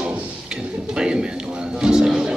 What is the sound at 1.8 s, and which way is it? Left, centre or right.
Music, centre.